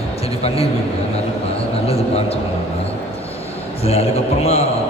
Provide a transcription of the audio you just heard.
சரி பண்ணிருவீங்க, நல்லதுப்பான்னு சொன்னாங்க. சரி, அதுக்கப்புறமா.